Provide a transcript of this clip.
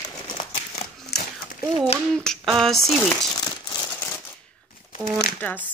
Und Seaweed. Und das